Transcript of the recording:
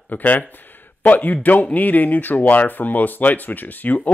Okay? But you don't need a neutral wire for most light switches. You